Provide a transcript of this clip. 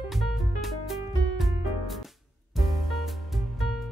(no speech)